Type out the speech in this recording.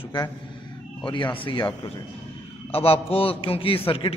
चुका है और यहाँ से ये आपको अब आपको क्योंकि सर्किट।